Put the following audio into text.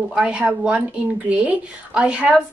I have one in gray. I have